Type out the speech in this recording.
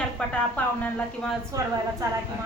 पटा पाहुण्यांना किंवा सोडवायला चला किंवा.